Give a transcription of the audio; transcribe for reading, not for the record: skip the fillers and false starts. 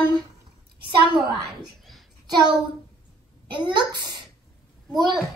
Samurai. So it looks more.